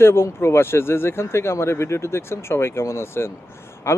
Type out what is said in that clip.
এবং প্রবাসে যে যেখান থেকে আমার এই ভিডিওটি দেখছেন সবাই কেমন আছেন? আমি